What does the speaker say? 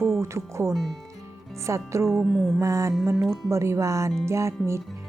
ผู้ทุกคน ศัตรูหมู่มารมนุษย์บริวารญาติมิตร